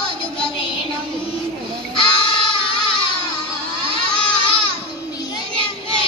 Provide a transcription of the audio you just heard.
ഓതുക വേണം. ആ തുമ്പികൾ ഞങ്ങൾ.